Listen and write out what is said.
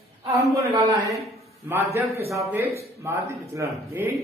अब हमको निकालना है माध्यक के सापेक्ष माध्य विचलन, मीन।